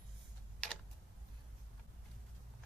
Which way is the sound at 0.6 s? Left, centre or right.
Centre.